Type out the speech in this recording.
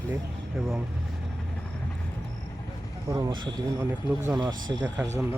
এবং পরামর্শ দিবেন। অনেক লোকজন আসছে দেখার জন্য।